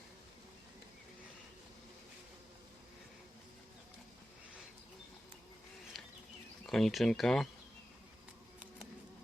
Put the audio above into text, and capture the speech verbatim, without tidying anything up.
Koniczynka.